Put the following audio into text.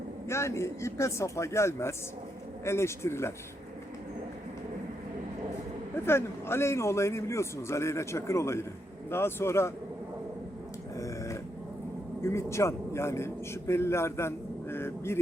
Yani ipe sapa gelmez eleştiriler. Efendim, Aleyna olayını biliyorsunuz, Aleyna Çakır olayını. Daha sonra Ümitcan, yani şüphelilerden biri.